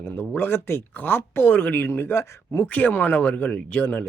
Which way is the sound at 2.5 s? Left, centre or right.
Left.